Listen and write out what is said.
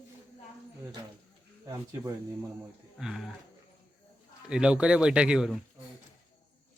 आमची बहीण निर्मल मोहिते. हां, ते लवकर ये बैठकीवरून.